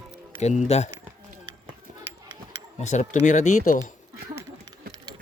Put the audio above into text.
Ganda. Masarap tumira dito.